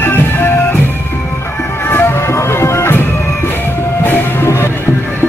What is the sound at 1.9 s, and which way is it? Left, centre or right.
Music, left.